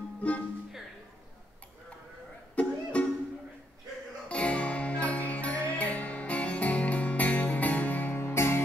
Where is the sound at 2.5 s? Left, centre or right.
Left.